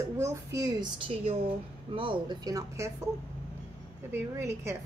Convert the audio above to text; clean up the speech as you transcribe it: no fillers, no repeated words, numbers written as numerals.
It will fuse to your mold if you're not careful. Be really careful.